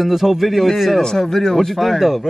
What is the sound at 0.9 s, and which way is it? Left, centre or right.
Speech, centre.